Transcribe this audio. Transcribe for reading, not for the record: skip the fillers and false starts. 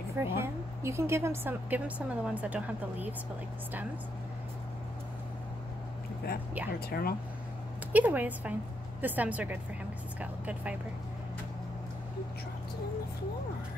For him, you can give him some of the ones that don't have the leaves, but like the stems. Like that? Yeah. Or tear them off? Either way is fine. The stems are good for him because it's got good fiber. You dropped it on the floor.